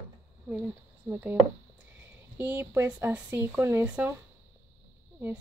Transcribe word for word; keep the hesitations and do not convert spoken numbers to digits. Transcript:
Miren, se me cayó. Y pues así con eso.